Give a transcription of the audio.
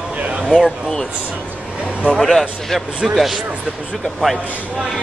More bullets. But with us, and they're bazookas, it's the bazooka pipes.